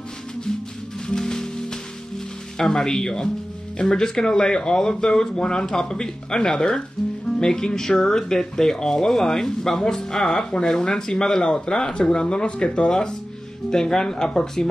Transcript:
Amarillo. And we're just going to lay all of those one on top of another, making sure that they all align. Vamos a poner una encima de la otra, asegurándonos que todas tengan